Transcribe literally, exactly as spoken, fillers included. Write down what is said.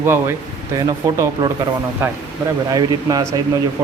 ઊભા હોય તો એનો ફોટો અપલોડ કરવાનો થાય, બરાબર? આવી રીતના આ સાઈઝનો જે.